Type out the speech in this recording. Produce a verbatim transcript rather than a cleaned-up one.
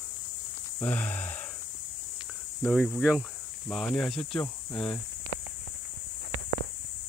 아, 능이 구경 많이 하셨죠? 예.